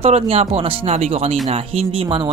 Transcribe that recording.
Tulad nga po na sinabi ko kanina, hindi man